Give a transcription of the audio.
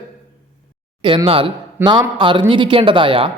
എന്നാൽ നാം അറിഞ്ഞിരിക്കേണ്ടതായ